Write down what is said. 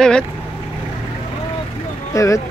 Evet. Evet.